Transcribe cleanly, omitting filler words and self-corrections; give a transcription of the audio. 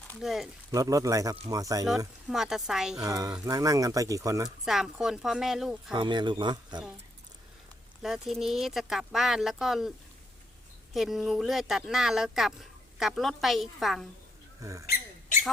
เลื่อย รถอะไรครับ มอไซค์ รถ นะ มอเตอร์ไซค์ค่ะ นั่งกันไปกี่คนนะ สามคนพ่อแม่ลูกค่ะ พ่อแม่ลูกเนาะครับ ค่ะ แล้วทีนี้จะกลับบ้านแล้วก็เห็นงูเลื่อยตัดหน้าแล้วกลับรถไปอีกฝั่ง อ่า เขา